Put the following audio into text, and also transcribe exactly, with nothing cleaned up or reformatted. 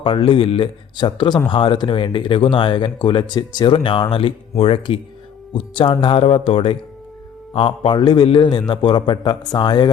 പള്ളിവില്ല് ശത്രുസംഹാരത്തിനു വേണ്ടി രഘുനായകൻ കുലച്ച് ചെറുഞാണലി മുഴക്കി. ഉച്ചാണ്ഡാരവത്തോടെ ആ പള്ളിവില്ലിൽ നിന്ന് പുറപ്പെട്ട സായക.